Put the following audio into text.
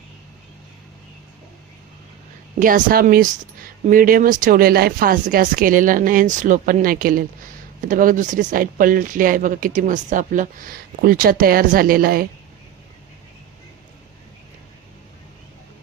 Gas हा मी मीडियमच ठेवलेला आहे, फास्ट गॅस केलेला नाही आणि स्लो पण नाही केलेला. आता बघा दुसरी साईड पलटली आहे. बघा किती मस्त आपला कुलचा तयार झालेला आहे.